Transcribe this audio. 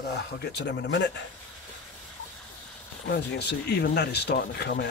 I'll get to them in a minute. As you can see, even that is starting to come out.